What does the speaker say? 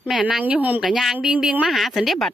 แม่นั่งอยู่ฮ่มกะย่างดิ่งๆ มาหาซั่นเด้บัด